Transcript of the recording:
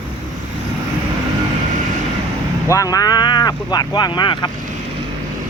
กว้างมากฟุตบาทกว้างมากครับ